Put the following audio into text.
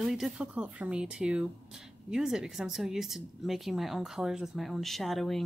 Really difficult for me to use it because I'm so used to making my own colors with my own shadowing.